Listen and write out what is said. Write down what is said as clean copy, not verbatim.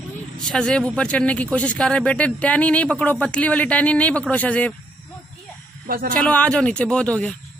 शाहजेब ऊपर चढ़ने की कोशिश कर रहे हैं। बेटे टहनी नहीं पकड़ो, पतली वाली टहनी नहीं पकड़ो शाहजेब। चलो आ जाओ नीचे, बहुत हो गया।